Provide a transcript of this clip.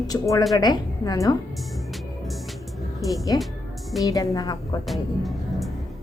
ಒಳಗಡೆ ನಾನು ಹೀಗೆ ನೀಡನ್ನು ಹಾಕ್ಕೋತಾ ಇದ್ದೀನಿ.